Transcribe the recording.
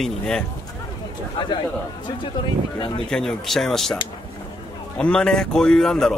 いにね、グランドキャニオン来ちゃいました。あんまね、こういうなんだろ。